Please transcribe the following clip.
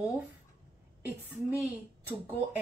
It's me to go.